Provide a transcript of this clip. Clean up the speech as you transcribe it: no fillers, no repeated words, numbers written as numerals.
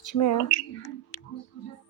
Kime ya?